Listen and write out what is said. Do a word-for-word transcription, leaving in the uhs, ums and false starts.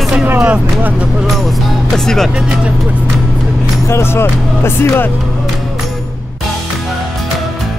Спасибо вам. Ладно, пожалуйста. Спасибо. Хорошо. Спасибо.